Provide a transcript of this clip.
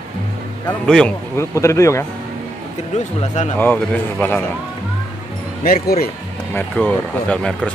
Kalau Duyung, Putri Duyung ya? Putri Duyung sebelah sana. Oh, Putri Duyung sebelah sana. Mercury. Mercure, Hotel Mercure.